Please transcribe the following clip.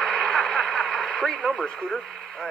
Great number, Scooter.